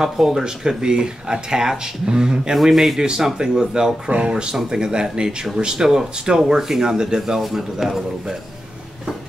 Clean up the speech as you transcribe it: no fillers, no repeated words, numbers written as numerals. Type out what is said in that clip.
Cup holders could be attached, and we may do something with Velcro or something of that nature. We're still working on the development of that a little bit.